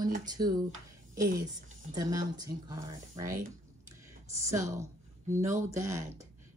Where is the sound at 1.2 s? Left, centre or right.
Right.